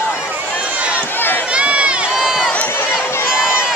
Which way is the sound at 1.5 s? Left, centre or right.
Centre.